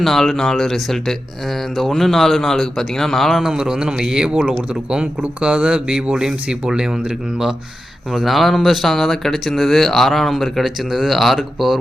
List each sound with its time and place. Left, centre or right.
0.0 s speech: centre
3.4 s speech: centre
8.1 s speech: centre